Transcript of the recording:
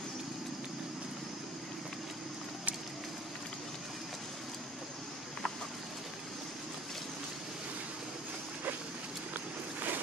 (no speech)